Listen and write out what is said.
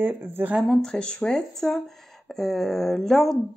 Vraiment très chouette. Lors